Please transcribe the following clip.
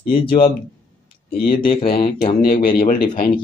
ये जो आप ये देख रहे हैं कि हमने एक वेरिएबल डिफाइन।